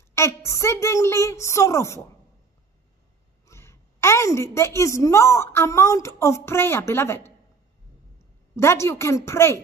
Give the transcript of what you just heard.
Exceedingly sorrowful. And there is no amount of prayer, beloved, that you can pray.